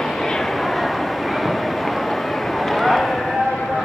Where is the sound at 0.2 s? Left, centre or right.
Centre.